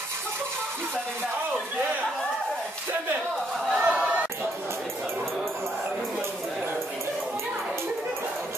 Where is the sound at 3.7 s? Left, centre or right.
Centre.